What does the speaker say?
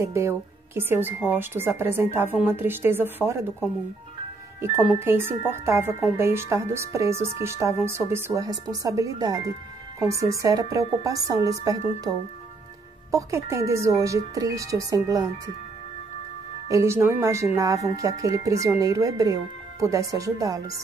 Percebeu que seus rostos apresentavam uma tristeza fora do comum, e como quem se importava com o bem-estar dos presos que estavam sob sua responsabilidade, com sincera preocupação lhes perguntou: Por que tendes hoje triste o semblante? Eles não imaginavam que aquele prisioneiro hebreu pudesse ajudá-los.